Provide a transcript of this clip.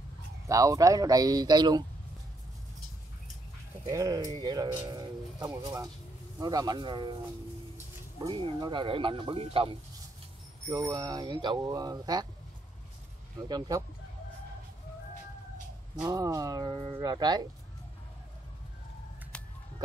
Tạo trái nó đầy cây luôn. Tỉa vậy là xong rồi các bạn. Nó ra mạnh rồi bứng, nó ra rễ mạnh rồi bứng trồng vô những chậu khác rồi chăm sóc nó ra trái.